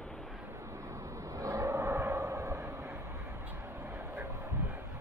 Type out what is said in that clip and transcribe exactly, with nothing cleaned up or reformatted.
(no speech)